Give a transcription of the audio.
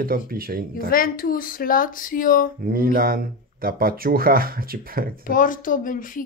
To pisze. Tak. Juventus, Lazio, Milan, ta paczucha. Porto, Benfica.